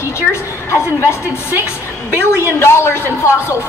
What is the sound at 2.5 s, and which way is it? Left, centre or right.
A woman's voice, left.